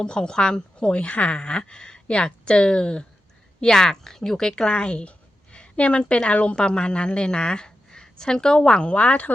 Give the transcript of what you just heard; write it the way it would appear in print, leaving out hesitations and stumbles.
ของความโหยหา อยากเจอ อยากอยู่ใกล้ๆ เนี่ยมันเป็นอารมณ์ประมาณนั้นเลยนะ ฉันก็หวังว่าเธอ